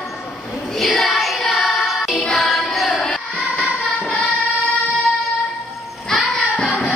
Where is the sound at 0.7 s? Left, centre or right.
Centre.